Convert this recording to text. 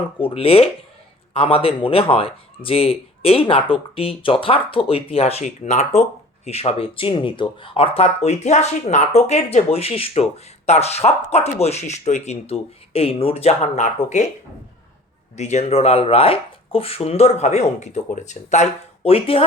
করলে আমাদের মনে হয় যে এই নাটকটি যথার্থ ঐতিহাসিক নাটক হিসাবে চিহ্নিত। অর্থাৎ ঐতিহাসিক নাটকের যে বৈশিষ্ট্য, তার সবকটি বৈশিষ্ট্যই কিন্তু এই নূরজাহান নাটকে দ্বিজেন্দ্রলাল রায় খুব সুন্দরভাবে অঙ্কিত করেছেন। তাই ঐতিহাসিক।